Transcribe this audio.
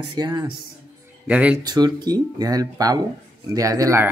Gracias. Día del turkey, día del pavo, día de la